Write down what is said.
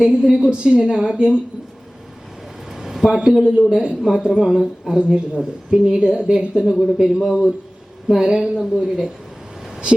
അദ്ദേഹത്തിനെ കുറിച്ച് ഞാൻ ആദ്യം പാട്ടുകളിലൂടെ മാത്രമാണ് അറിഞ്ഞിരുന്നത്. പിന്നീട് അദ്ദേഹത്തിന്റെ കൂടെ പെരുമ്പാവൂർ നാരായണ നമ്പൂരിയുടെ.